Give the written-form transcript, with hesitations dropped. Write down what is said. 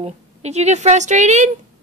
Did you get frustrated?